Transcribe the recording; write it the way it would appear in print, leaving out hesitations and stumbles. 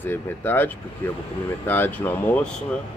Metade, porque eu vou comer metade no almoço, né?